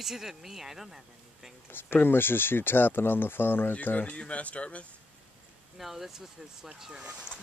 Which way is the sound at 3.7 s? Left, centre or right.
Left.